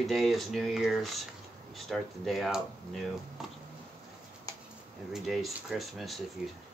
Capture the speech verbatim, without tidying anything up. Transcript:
Day is New Year's. You start the day out new. Every day's Christmas if you